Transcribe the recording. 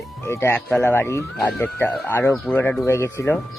এটা একতলা বাড়ি, অর্ধেকটা আরও পুরোটা ডুবে গেছিলো।